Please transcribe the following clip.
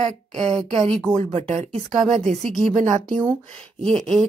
Carry gold butter, इसका मैं देसी घी बनाती हूँ। ये एक।